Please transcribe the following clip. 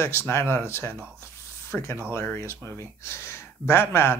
9 out of 10. Oh, freaking hilarious movie. Batman.